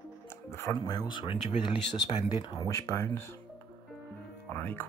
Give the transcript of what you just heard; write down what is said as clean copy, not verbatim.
The front wheels are individually suspended on wishbones on an equal